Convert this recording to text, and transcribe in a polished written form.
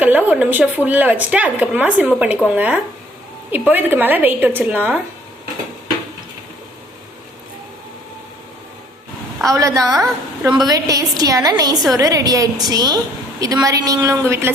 ஒரு நிமிஷம் ஃபுல்லாக வச்சுட்டு அதுக்கப்புறமா சிம்மு பண்ணிக்கோங்க. இப்போ இதுக்கு மேலே வெயிட் வச்சிடலாம். அவ்வளோதான், ரொம்பவே டேஸ்டியான நெய் சோறு ரெடி ஆயிடுச்சு. இது மாதிரி நீங்களும் உங்கள் வீட்டில்.